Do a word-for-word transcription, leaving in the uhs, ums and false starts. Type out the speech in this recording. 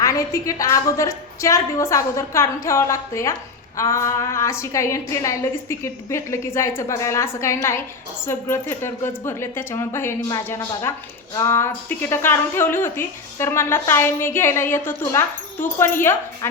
आणि तिकीट अगोदर चार दिवस अगोदर काढून ठेवावं लागतं या. अं, अशी काही एंट्री नाही, लगेच तिकीट भेटलं की जायचं बघायला असं काही नाही. सगळं थिएटर गच भरले, त्याच्यामुळे भैयानी माझ्या ना बघा तिकीटं काढून ठेवली होती. तर म्हणला, ताई, मी घ्यायला येतो तुला, तू पण ये. आणि.